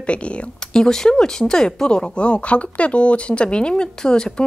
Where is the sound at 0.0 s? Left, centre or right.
Left.